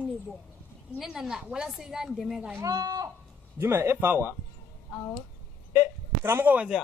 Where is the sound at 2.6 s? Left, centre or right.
Right.